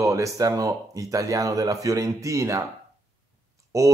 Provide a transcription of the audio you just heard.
L'esterno italiano della Fiorentina.